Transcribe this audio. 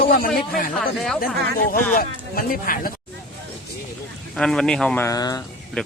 ว่ามันไม่ผ่านแล้วก็ด้านผมโตเขาดูว่ามันไม่ผ่านแล้ว อันวันนี้เรามาเลือก